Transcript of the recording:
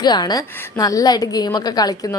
നിൽക്കുകയാണ്. നല്ലതായിട്ട് ഗെയിമൊക്കെ കളിക്കുന്നു.